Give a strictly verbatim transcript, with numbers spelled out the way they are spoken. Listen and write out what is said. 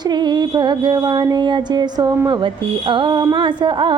શ્રી ભગવાન. આજે સોમવતી અમાસ.